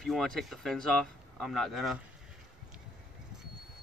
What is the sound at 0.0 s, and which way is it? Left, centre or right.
Speech, centre.